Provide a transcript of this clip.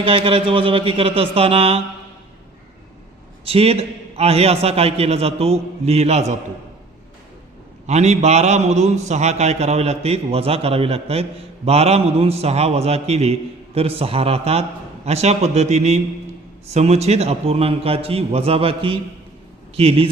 काय करायचं? वजाबाकी करत असताना छेद आहे असा काय केला जातो? लिहिला जातो. आणि 12मधून 6 काय करावे लागते? वजा करावे लागत आहेत. 12मधून 6 वजा केले तर 6 राहतात. अशा पद्धतीने समछेद अपूर्णांकाची वजाबाकी केली.